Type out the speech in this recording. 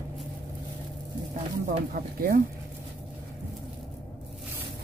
일단 한번 봐볼게요.